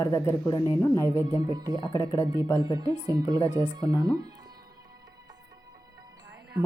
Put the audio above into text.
దగ్గర కూడా నేను నైవేద్యం పెట్టి అక్కడక్కడ దీపాలు పెట్టి సింపుల్గా చేసుకున్నాను.